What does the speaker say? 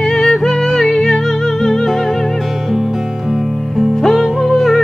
Young.